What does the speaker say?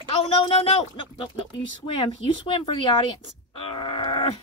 Oh, no, no, no. No, no, no. You swim. You swim for the audience.